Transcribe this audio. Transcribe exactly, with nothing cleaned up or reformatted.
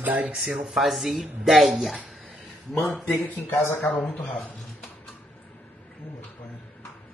Que você não faz ideia. Manteiga aqui em casa acaba muito rápido. Uh, meu pai.